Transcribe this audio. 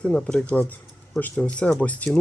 Наприклад, хочете ось це або стіну.